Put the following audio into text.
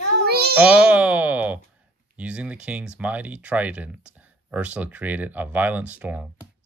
Oh! Using the king's mighty trident, Ursula created a violent storm.